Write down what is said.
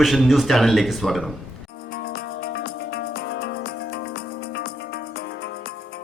Vision news ചാനലിലേക്ക് സ്വാഗതം.